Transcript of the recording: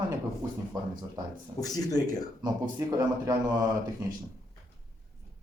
Ви в усній формі звертаєтеся. По всіх то яких? Ну, по всіх матеріально-технічних.